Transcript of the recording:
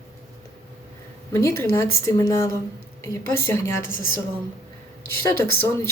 Мені 13-й минало, я пас ягнята за селом. Чи то так сонечко.